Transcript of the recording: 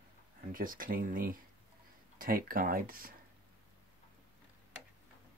And just clean the tape guides.